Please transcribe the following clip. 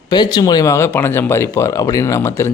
பேச்சு மூலியமாக பணம் சம்பாதிப்பார் அப்படின்னு நம்ம தெரிஞ்சு.